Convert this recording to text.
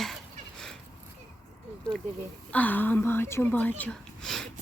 Диви. А, бачу, бачу.